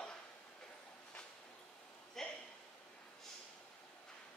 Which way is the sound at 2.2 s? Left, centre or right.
Centre.